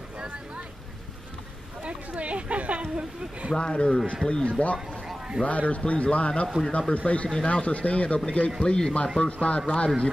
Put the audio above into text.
Actually, I have. Riders, please walk. Riders, please line up with your numbers facing the announcer stand. Open the gate, please. My first five riders, you.